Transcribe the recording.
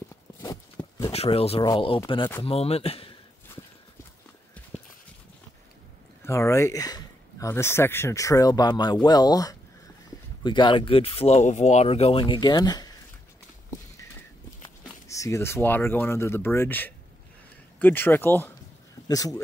The trails are all open at the moment. All right, on this section of trail by my well, we got a good flow of water going again. See this water going under the bridge. Good trickle. This